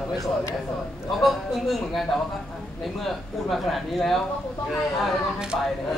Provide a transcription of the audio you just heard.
ไม่สน เขาก็อึ้งๆเหมือนกันแต่ว่าก็ในเมื่อพูดมาขนาดนี้แล้ว ก็คงต้องให้ ก็ต้องให้ไปเลย